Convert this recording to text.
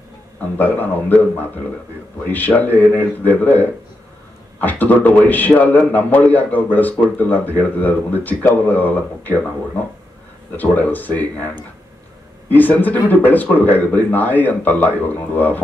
ಅಂದಾಗ ನಾನು ಒಂದೇ ಒಂದು ಮಾತು ಹೇಳಿದೆ. ಅದು ವೈಶಾಲ್ಯ ಏನು ಹೇಳ್ತಿದೆ ಅಂದ್ರೆ, ಅಷ್ಟು ದೊಡ್ಡ ವೈಶಾಲ್ಯ ನಮ್ಮೊಳಗೆ ಯಾಕೆ ನಾವು ಬೆಳೆಸ್ಕೊಳ್ತಿಲ್ಲ ಅಂತ ಹೇಳ್ತಿದ್ದೆ. ಅದ್ರ ಮುಂದೆ ಚಿಕ್ಕವರೆಲ್ಲ ಮುಖ್ಯ ನಾವು. That's what I was saying. And ಈ ಸೆನ್ಸಿಟಿವಿಟಿ ಬೆಳೆಸ್ಕೊಳ್ಬೇಕಾಗಿದೆ, ಬರೀ ನಾಯಿ ಅಂತಲ್ಲ. ಇವಾಗ ನೋಡುವ.